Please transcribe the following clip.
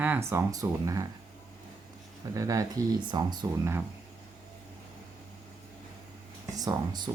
520 นะฮะ ก็จะได้ที่ 20 นะครับ 20